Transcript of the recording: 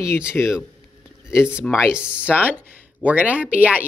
YouTube. It's my son. We're gonna be at